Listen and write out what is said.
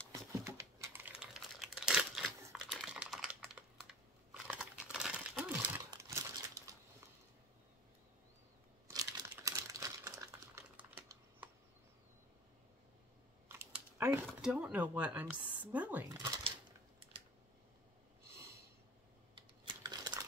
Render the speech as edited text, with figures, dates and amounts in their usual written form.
Oh, I don't know what I'm smelling.